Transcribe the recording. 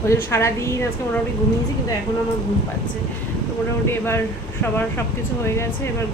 ওই জন্য সারাদিন আজকে মোটামুটি ঘুমিয়েছি, কিন্তু এখন আমার ঘুম পাচ্ছে। তো মোটামুটি এবার সবার সব কিছু হয়ে গেছে, এবার।